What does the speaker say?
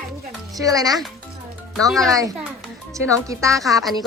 ชื่ออะไรนะ น้องอะไร ชื่อน้องกีตาร์ครับ อันนี้